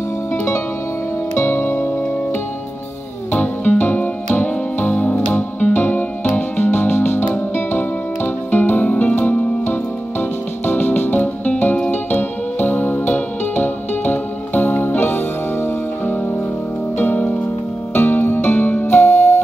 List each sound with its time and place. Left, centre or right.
1.4 s music: left
3.3 s music: left
17.0 s harp: left
17.9 s music: left